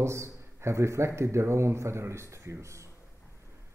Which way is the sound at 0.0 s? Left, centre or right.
Right.